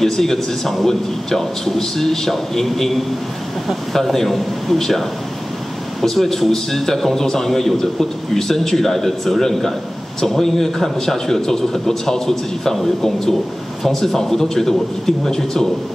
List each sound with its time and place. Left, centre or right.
0.0 s a man's voice: centre
6.0 s a man's voice: centre